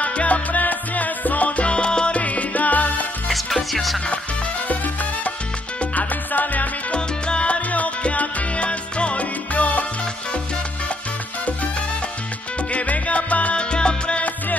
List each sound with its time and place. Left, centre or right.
0.0 s music: left
2.1 s music: left
3.3 s music: centre
5.8 s salsa music: left
6.9 s salsa music: left
9.5 s salsa music: left
12.7 s salsa music: left